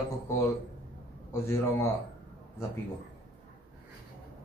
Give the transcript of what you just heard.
Alkohol oziroma za pivo.